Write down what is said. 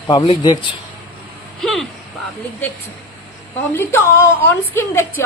Public দেখছে। Public দেখছে, public তো অন স্ক্রিন দেখছে।